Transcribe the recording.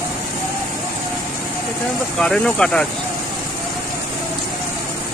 এখানে তো কারেন্টও কাটা আছে।